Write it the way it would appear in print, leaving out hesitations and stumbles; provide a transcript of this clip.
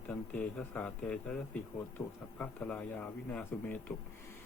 Tantejasā te jayasiddhi hotu, sabbantarāyā vināsamentu.